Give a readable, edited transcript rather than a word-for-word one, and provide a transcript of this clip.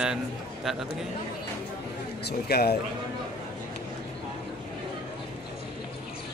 And that other game? So we've got.